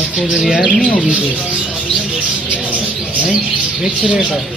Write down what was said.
आपको रियायत नहीं होगी कोई? नहीं, फिक्स रेट है।